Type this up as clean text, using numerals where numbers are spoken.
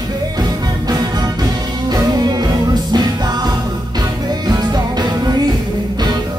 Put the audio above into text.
Baby, baby, sweet darling, please don't leave me.